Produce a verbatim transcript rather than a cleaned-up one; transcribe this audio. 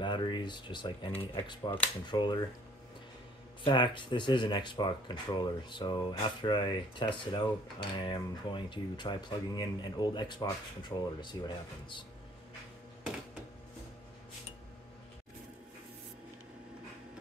Batteries, just like any Xbox controller. In fact, this is an Xbox controller, so after I test it out, I am going to try plugging in an old Xbox controller to see what happens.